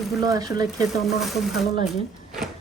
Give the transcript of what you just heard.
এগুলো আসলে খেতে অন্যরকম ভালো লাগে।